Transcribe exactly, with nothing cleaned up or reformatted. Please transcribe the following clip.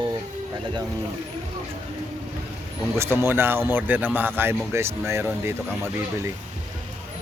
Talagang kung gusto mo na umorder ng makakain mo guys, mayroon dito kang mabibili.